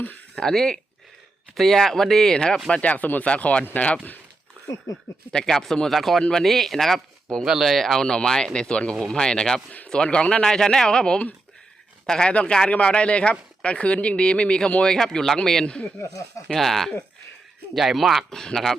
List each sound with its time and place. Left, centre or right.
0.3 s speech: centre
2.6 s speech: centre
2.9 s speech: left
4.9 s speech: left
5.3 s speech: centre
8.0 s speech: centre
15.6 s speech: left
16.5 s speech: centre
18.3 s speech: centre